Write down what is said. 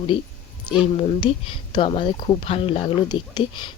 এই মন্দির। তো আমাদের খুব ভালো লাগলো দেখতে।